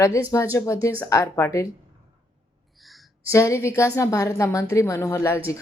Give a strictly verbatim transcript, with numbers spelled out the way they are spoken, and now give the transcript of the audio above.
પ્રદેશ ભાજપ અધ્યક્ષ આર પાટીલ, શહેરી વિકાસના ભારતના મંત્રી મનોહરલાલજી.